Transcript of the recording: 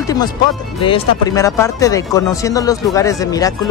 Último spot de esta primera parte de Conociendo los lugares de Miraculous.